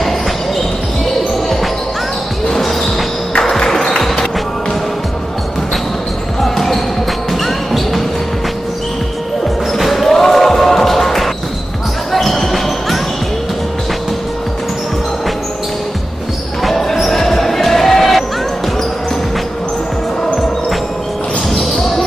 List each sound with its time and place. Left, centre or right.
2.5 s basketball bounce: centre
3.4 s music: centre
6.4 s basketball bounce: centre
7.4 s music: centre
9.8 s basketball bounce: centre
16.6 s basketball bounce: centre